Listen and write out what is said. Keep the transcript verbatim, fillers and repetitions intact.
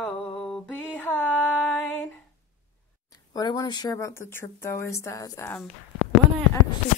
Behind. What I want to share about the trip though is that um, when I actually